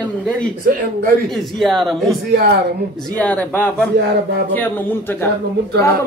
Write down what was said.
En ngari. So en ngari. E ziyara mum. E ziyara mum. Ziyara babam. Ziyara babam. Ceerno Muntaga. Ceerno Muntaga. Babam.